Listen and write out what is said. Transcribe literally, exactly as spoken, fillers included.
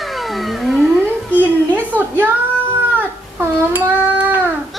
อืมกลิ่นนี่สุดยอดหอมมาก